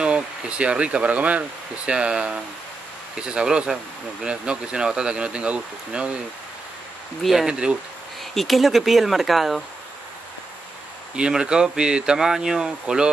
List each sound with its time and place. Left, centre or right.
0.0 s speech: right
1.9 s speech: right
7.4 s speech: right
8.2 s speech: centre
11.1 s speech: right
12.2 s speech: centre